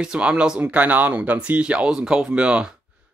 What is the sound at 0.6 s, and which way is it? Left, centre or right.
A man's voice, right.